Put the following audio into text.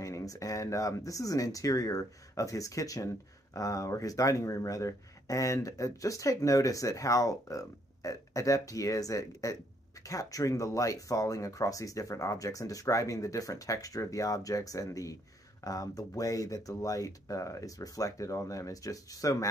Paintings. And this is an interior of his kitchen, or his dining room rather. And just take notice at how adept he is at capturing the light falling across these different objects and describing the different texture of the objects and the way that the light is reflected on them is just so